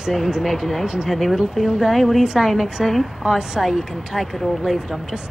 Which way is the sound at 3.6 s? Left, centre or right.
Centre.